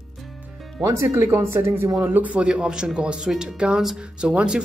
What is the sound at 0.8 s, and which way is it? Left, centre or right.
Speech, right.